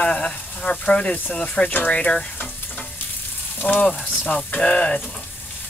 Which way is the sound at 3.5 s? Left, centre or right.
Left.